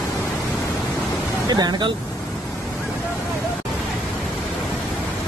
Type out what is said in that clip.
ये बहन कल।